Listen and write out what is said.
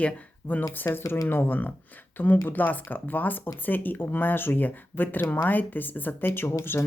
Воно все зруйновано. Тому, будь ласка, вас оце і обмежує. Ви тримаєтесь за те, чого вже